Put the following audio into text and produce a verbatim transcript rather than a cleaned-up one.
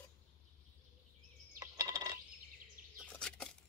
(no speech)